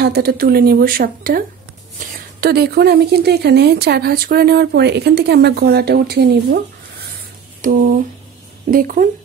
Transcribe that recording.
হাতাটা তুলে নিব সবটা। তো দেখুন আমি কিন্তু এখানে চার ভাঁজ করে নেওয়ার পরে এখান থেকে আমরা গলাটা উঠিয়ে নিব। তো দেখুন।